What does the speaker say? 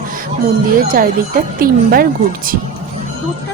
মন্দিরের চারিদিকটা তিনবার ঘুরছি।